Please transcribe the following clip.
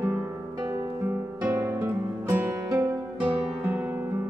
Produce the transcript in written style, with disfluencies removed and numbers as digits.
(no speech)